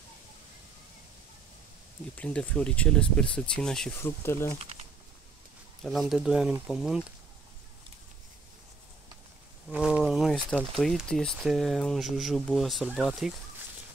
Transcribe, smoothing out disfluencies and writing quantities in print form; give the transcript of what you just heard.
E plin de floricele, sper să țină și fructele. Îl am de 2 ani în pământ. Nu este altoit, este un jujub sălbatic.